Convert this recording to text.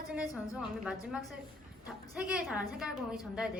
사진을 전송하면 마지막 세 개에 달한 색깔공이 전달되어.